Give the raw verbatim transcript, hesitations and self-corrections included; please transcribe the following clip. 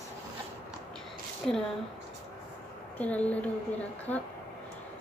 Gonna get a little bit of cut.